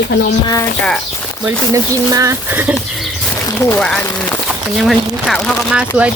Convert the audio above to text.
ขนมมากะบ่ได้ซื้อแนวกินมา บ่ฮู้ว่าอันเพิ่นยังบ่ทันกินข้าวเฮาก็มาสวย